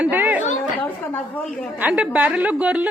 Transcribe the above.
అంటే బర్రెలు గొర్రెలు.